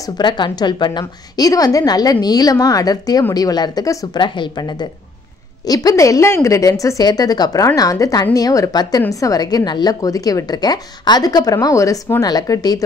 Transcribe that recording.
சூப்பராக கண்ட்ரோல் பண்ணும். இது வந்து நல்ல நீளமாக அடர்த்தியாக முடி வளர்கிறதுக்கு சூப்பராக ஹெல்ப் பண்ணுது. இப்போ இந்த எல்லா இன்க்ரீடியன்ஸும் சேர்த்ததுக்கப்புறம் நான் வந்து தண்ணியை ஒரு 10 நிமிஷம் வரைக்கும் நல்லா கொதிக்க விட்டுருக்கேன். அதுக்கப்புறமா ஒரு ஸ்பூன் அளவுக்கு டீ.